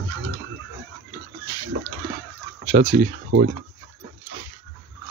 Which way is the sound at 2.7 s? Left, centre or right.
Right.